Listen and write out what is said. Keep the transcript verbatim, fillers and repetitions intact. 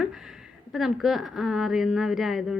അപ്പോൾ നമുക്ക് അറിയുന്നവരായതുകൊണ്ട്.